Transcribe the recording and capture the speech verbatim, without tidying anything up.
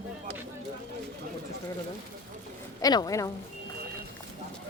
পঞ্চাশ টাকাটা দাও। এ নাও, এ নাও।